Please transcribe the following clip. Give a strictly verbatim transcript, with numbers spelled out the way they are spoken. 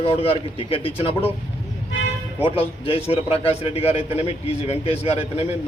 గౌడ్ గారికి టికెట్ ఇచ్చినప్పుడు కోట్ల జయసూర్య ప్రకాష్ రెడ్డి గారు అయితేనేమి, టీజీ వెంకటేష్ గారు అయితేనేమి.